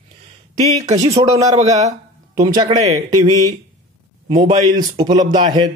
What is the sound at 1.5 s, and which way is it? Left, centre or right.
Speech, right.